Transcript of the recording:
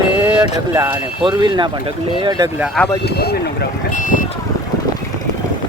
ઢગલા અને ફોર વ્હીલના પણ ઢગલે ઢગલા. આ બાજુ ફોર વ્હીલનું ગ્રાઉન્ડ છે.